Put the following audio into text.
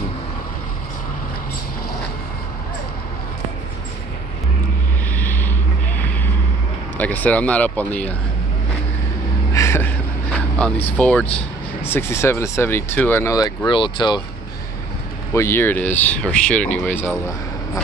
Like I said, I'm not up on the on these Fords, 67 to 72. I know that grill will tell what year it is, or should anyways. I'll